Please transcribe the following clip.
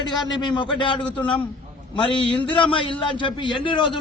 గారిని మేము ఒకటే అడుగుతున్నాం, మరి ఇందిరమ్మ ఇల్లు అని చెప్పి ఎన్ని రోజులు?